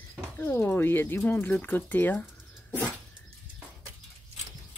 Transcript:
Oh, il y a du monde de l'autre côté, hein.